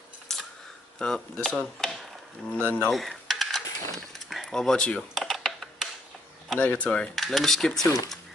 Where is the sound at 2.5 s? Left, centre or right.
Centre.